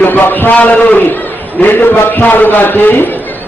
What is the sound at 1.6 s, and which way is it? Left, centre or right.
Speech, left.